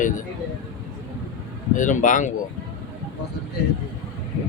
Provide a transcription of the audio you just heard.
এই যে এরকম ভাঙবো।